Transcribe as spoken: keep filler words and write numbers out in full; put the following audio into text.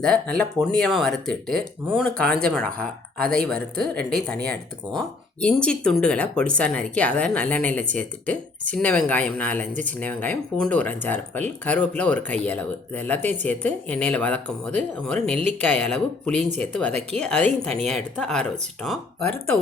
இந்த நல்லா பொன்னிறமாக வறுத்துட்டு மூணு காஞ்ச மிளகா அதை வறுத்து ரெண்டையும் தனியாக எடுத்துக்குவோம். இஞ்சி துண்டுகளை பொடிசாக நறுக்கி அதை நல்லெண்ணெயில் சேர்த்துட்டு சின்ன வெங்காயம் நாலஞ்சு சின்ன வெங்காயம், பூண்டு ஒரு அஞ்சாறு பல், கருவேப்பிலை ஒரு கையளவு, இது எல்லாத்தையும் சேர்த்து எண்ணெயில் வதக்கும் போது ஒரு நெல்லிக்காய் அளவு புளியும் சேர்த்து வதக்கி அதையும் தனியாக எடுத்து ஆற வச்சுட்டோம். வறுத்த.